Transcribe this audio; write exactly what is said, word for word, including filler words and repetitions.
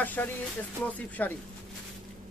Sari, exclusive sari.